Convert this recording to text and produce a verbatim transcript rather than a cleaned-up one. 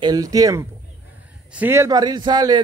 El tiempo. Si el barril sale